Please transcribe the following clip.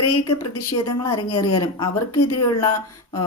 എത്രയൊക്കെ പ്രതിഷേധങ്ങൾ അരങ്ങേറിയാലും അവർക്കെതിരെയുള്ള